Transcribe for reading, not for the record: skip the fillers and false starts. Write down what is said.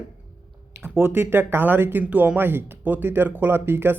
প্রতিটা কালারই কিন্তু অমায়িক, প্রতিটার খোলা পিক আছে।